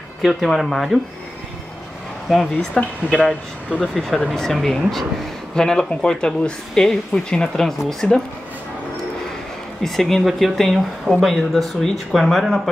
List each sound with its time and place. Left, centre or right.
0.2 s speech: centre
2.2 s speech: centre
3.8 s speech: centre
9.8 s speech: centre